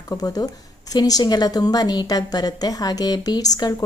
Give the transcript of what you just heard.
ಮಾಡ್ಕೋಬೋದು. ಫಿನಿಶಿಂಗ್ ಎಲ್ಲ ತುಂಬ ನೀಟಾಗಿ ಬರುತ್ತೆ. ಹಾಗೆ ಬೀಡ್ಸ್ಗಳು.